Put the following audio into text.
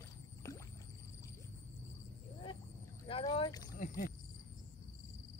Ra rồi.